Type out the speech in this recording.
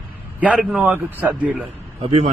ಯಾರಿಗ್ ನೋವಾಗಕ್ಕೆ ಸಾಧ್ಯ ಇಲ್ಲ. ಅಭಿಮಾನಿ.